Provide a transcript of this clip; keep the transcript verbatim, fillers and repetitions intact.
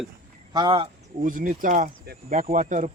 हा उजनीचा बॅकवॉटर.